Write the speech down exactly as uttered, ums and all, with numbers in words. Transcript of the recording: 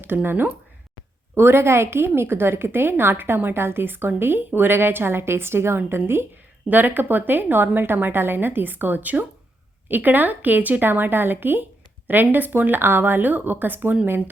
చెప్తున్నాను. ఊరగాయకి మీకు దొరికితే నాటు టమాటాలు తీసుకోండి, ఊరగాయ చాలా టేస్టీగా ఉంటుంది. దొరకకపోతే నార్మల్ టమాటాలైనా తీసుకోవచ్చు. ఇక్కడ కేజీ టమాటాలకి రెండు స్పూన్ల ఆవాలు, ఒక స్పూన్ మెంతులు.